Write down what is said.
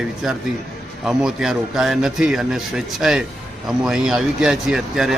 વિચારથી અમો ત્યાં રોકાયા નથી અને સ્વેચ્છાએ અમો અહીં આવી ગયા છીએ અત્યારે.